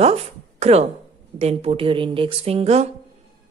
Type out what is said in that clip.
Of Kr. Then put your index finger.